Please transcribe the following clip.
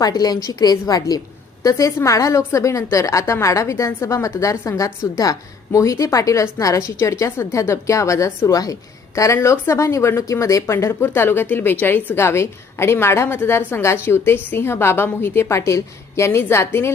पाटील यांची क्रेज वाढली. तसेच माढा लोकसभेनंतर आता माढा विधानसभा मतदारसंघात सुद्धा मोहिते पाटील असणार अशी चर्चा सध्या दबक्या आवाजात सुरू आहे. कारण लोकसभा निवडणुकीमध्ये पंढरपूर तालुक्यातील 42 गावे आणि माढा मतदारसंघात शिवतेज सिंह बाबा मोहिते पाटील यांनी जातीने.